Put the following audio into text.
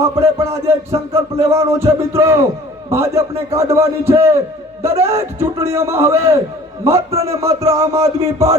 આપણે પણ આજે એક સંકલ્પ લેવાનો છે મિત્રો, ભાજપને કાઢવાની છે. દરેક ચૂંટણીઓમાં હવે માત્ર ને માત્ર આમ આદમી પાર્ટી.